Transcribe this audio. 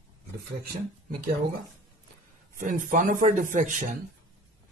Diffraction में क्या होगा? So in Fraunhofer diffraction,